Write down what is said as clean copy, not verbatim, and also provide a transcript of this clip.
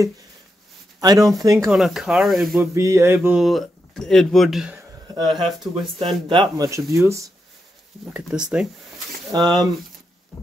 I don't think on a car it would have to withstand that much abuse. Look at this thing.